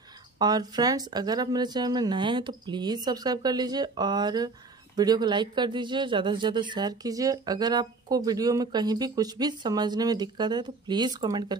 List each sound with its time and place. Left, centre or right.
0.4 s speech: centre